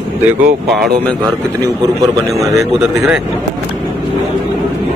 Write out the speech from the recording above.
देखो पहाड़ों में घर कितनी ऊपर ऊपर बने हुए हैं, एक उधर दिख रहे हैं।